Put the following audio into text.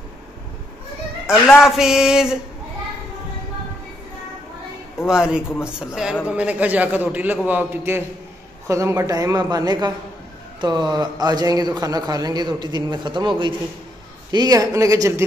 अल्लाह हाफिज़। वालेकुम अस्सलाम। तो मैंने कहा जाकर रोटी लगवाओ क्योंकि ख़त्म का टाइम है अब आने का, तो आ जाएंगे तो खाना खा लेंगे। रोटी दिन में ख़त्म हो गई थी, ठीक है। उन्होंने कहा जल्दी।